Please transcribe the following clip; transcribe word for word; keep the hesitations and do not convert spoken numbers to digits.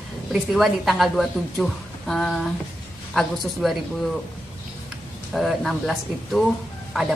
Peristiwa di tanggal dua puluh tujuh eh, Agustus dua ribu enam belas itu ada.